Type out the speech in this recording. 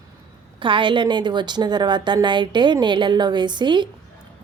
కాయలు అనేది వచ్చిన తర్వాత నైటే నీళ్ళల్లో వేసి.